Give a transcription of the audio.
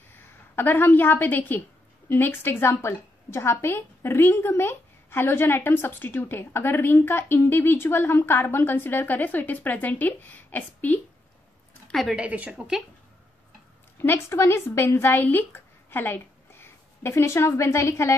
अगर हम यहाँ पे देखें नेक्स्ट एग्जाम्पल, जहां पे रिंग में halogen atom substitute है, अगर रिंग का इंडिविजुअल हम कार्बन कंसिडर करें so it is present in sp hybridization. Okay, next one is benzylic halide. Definition of benzylic halide.